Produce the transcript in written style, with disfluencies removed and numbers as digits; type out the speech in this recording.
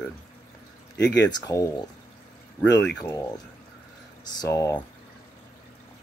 It gets cold, really cold. So.